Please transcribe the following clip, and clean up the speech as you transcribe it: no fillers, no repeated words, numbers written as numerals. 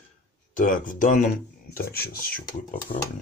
Так, в данном... Так, сейчас еще будет поправлю.